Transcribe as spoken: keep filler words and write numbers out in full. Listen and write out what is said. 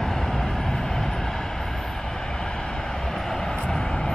(no speech)